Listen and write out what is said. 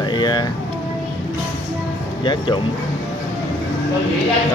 Giá trụng.